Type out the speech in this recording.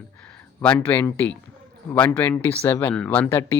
120, 127, 130.